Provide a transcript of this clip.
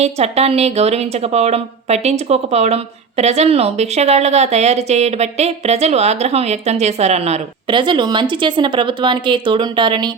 చట్టాన్ని గౌరవించకపోవడం, పట్టించుకోకపోవడం, ప్రజలను భిక్షగాళ్లుగా తయారు చేయబట్టే ప్రజలు ఆగ్రహం వ్యక్తం చేశారన్నారు. ప్రజలు మంచి చేసిన ప్రభుత్వానికే తోడుంటారని.